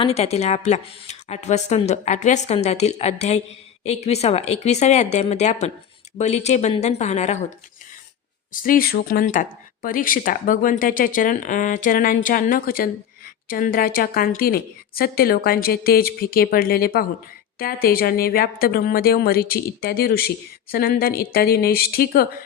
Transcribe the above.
आणि त्यातील हा आपला आठवा स्कंद. आठव्या स्कंदातील अध्याय 21वा. 21व्या अध्यायामध्ये आपण बलीचे बंधन पाहणार आहोत. श्री शुक म्हणतात, परीक्षिता, भगवंताच्या चरणांच्या नख चंद्राच्या कांतीने सत्यलोकांचे तेज फिके पडलेले पाहून त्या तेजाने व्याप्त ब्रह्मदेव, मरीची इत्यादी ऋषी, सनंदन इत्यादी नैष्ठिक.